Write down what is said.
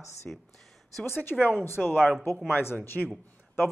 Se você tiver um celular um pouco mais antigo, talvez